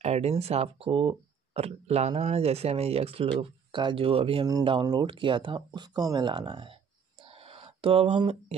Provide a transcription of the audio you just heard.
एडिन्स आपको लाना है, जैसे हमें यक्स का जो अभी हमने डाउनलोड किया था उसको हमें लाना है। तो अब हम।